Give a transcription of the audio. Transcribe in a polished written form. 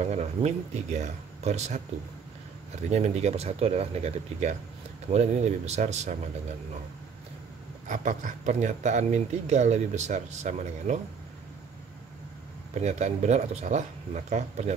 Adalah min 3 per 1. Artinya min 3 per 1 adalah negatif 3. Kemudian ini lebih besar sama dengan 0. Apakah pernyataan min 3 lebih besar sama dengan 0? Pernyataan benar atau salah? Maka